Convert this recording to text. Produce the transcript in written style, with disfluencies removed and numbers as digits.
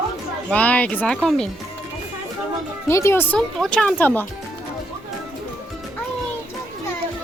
Vay, güzel kombin. Ne diyorsun? O çanta mı? Ay, çok güzel.